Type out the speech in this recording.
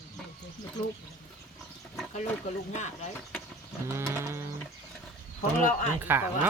ลุก ก็ลุกก็ลุกยากเลย ของเรา ต้องลุกข้างเนาะ